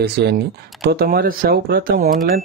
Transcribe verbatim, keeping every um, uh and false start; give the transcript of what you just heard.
છે એની. તો તમારે સૌ પ્રથમ ઓનલાઈન.